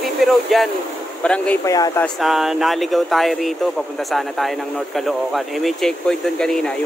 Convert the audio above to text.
BP Road dyan, Barangay Payatas. Naligaw tayo rito, papunta sana tayo ng North Caloocan. Eh, may checkpoint doon kanina.